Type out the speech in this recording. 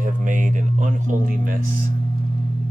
Have made an unholy mess.